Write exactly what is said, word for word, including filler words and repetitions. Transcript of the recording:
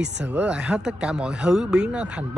Sửa lại hết tất cả mọi thứ, biến nó thành.